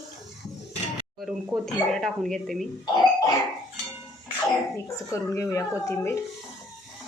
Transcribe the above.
वरून कोथिंबीर टाकून घेते मी. मिक्स करून घेऊया कोथिंबीर.